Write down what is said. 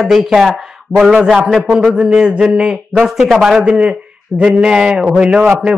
দেখা বললো যে আপনি 15 দিনের জন্য, 10 থেকে 12 দিনের জন্য হইলেও আপনি।